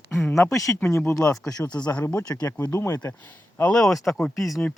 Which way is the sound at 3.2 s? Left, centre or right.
Centre.